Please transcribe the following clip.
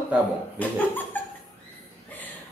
Tá bom, veja aí.